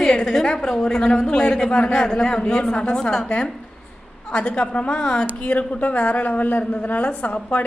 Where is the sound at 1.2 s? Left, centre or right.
Left.